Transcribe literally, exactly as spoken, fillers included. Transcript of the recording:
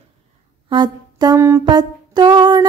അത്തം പത്തോണ.